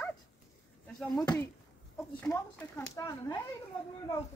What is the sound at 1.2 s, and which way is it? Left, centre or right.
A woman's voice, centre.